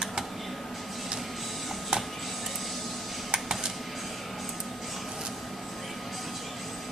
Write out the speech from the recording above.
(no speech)